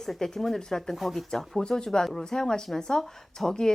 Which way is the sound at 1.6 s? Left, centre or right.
Left.